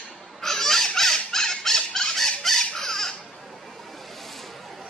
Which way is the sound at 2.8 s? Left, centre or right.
Centre.